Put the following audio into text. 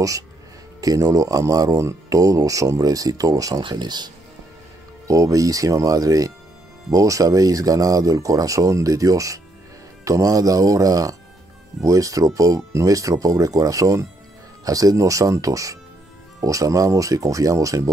Que no lo amaron todos los hombres y todos los ángeles. Oh bellísima Madre, vos habéis ganado el corazón de Dios. Tomad ahora nuestro pobre corazón, hacednos santos. Os amamos y confiamos en vos.